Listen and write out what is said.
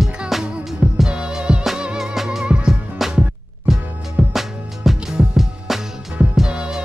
Come.